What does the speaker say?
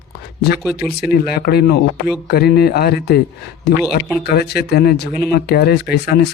જે કોઈ તુલસીની લાકડીનો ઉપયોગ કરીને આ રીતે દીવો અર્પણ કરે છે તેને જીવનમાં ક્યારેય પૈસાની.